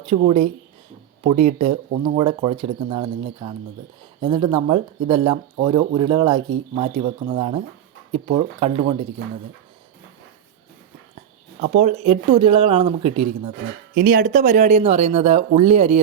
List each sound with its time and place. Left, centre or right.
0.0 s speech: centre
1.5 s speech: centre
11.6 s speech: centre